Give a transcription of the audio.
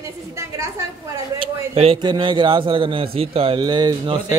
Necesitan grasa para luego el Pero es que no es grasa lo que necesita, él es, no sé.